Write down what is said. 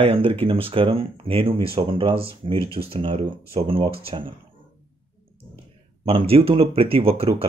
Hi, అందరికీ నమస్కారం. నేను మీ శోభన్ రాజ్. మీరు చూస్తున్నారు శోభన్ వాక్స్ ఛానల్. మనం జీవితంలో ప్రతి ఒక్కరూ.